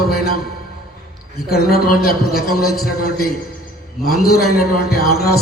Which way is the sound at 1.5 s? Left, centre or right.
Left.